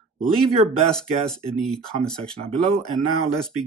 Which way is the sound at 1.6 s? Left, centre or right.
Centre.